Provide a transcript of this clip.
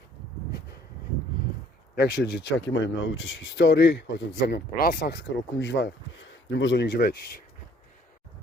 Jak się dzieciaki mają nauczyć historii, chodząc ze mną po lasach, skoro kuźwa nie można nigdzie wejść.